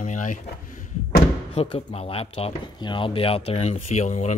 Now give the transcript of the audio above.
I mean, I hook up my laptop, you know, I'll be out there in the field, and what I'm